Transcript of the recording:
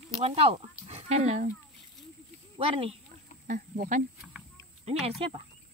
Bukan kau. Hello. Where ni? Ah, bukan. Ini air siapa?